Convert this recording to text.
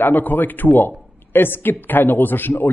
Einer Korrektur. Es gibt keine russischen